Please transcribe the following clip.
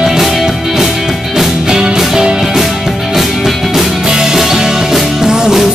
(no speech)